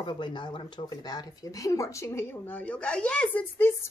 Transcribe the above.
Probably know what I'm talking about. If you've been watching me, you'll know. You'll go, yes, it's this.